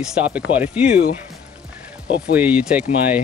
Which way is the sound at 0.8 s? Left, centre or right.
Left.